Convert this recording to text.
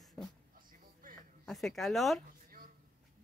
Hace calor.